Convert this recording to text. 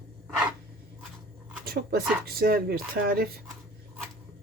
Çok basit, güzel bir tarif.